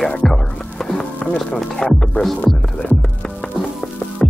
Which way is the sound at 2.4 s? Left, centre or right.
Left.